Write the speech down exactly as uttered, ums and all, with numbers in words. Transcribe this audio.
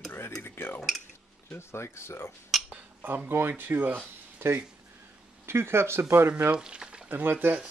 Ready to go. Just like so. I'm going to uh, take two cups of buttermilk and let that